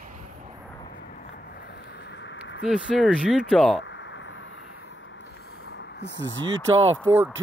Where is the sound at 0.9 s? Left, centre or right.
Left.